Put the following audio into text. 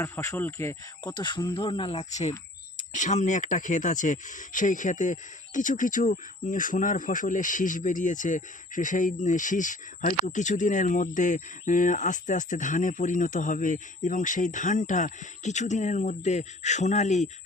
ফসলকে কত সুন্দর না লাগছে। সামনে একটা ক্ষেত আছে, সেই ক্ষেতে কিছু কিছু সোনার ফসলের শীষ বেরিয়েছে। সেই শীষ হয়তো কিছুদিনের মধ্যে আস্তে আস্তে ধানে পরিণত হবে এবং সেই ধানটা কিছুদিনের মধ্যে সোনালি।